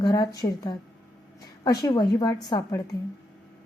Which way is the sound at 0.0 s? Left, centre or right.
Centre.